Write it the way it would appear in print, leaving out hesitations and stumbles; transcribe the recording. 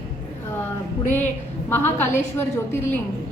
पुढे महाकालेश्वर ज्योतिर्लिंग.